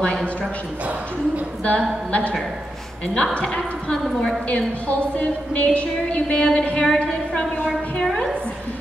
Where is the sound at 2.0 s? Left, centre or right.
Left.